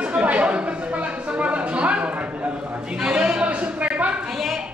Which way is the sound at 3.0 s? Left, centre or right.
Right.